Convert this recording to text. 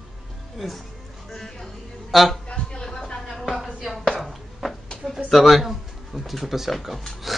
Ah! Tá bem. Não tive a passear o cão.